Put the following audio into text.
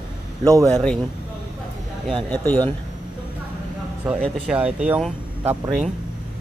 Lower ring. Yan, ito yun. So ito siya, ito yung top ring.